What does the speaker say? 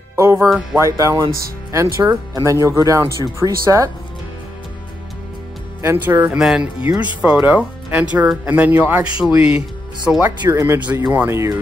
Over, white balance, enter, and then you'll go down to preset, enter, and then use photo, enter, and then you'll actually select your image that you want to use.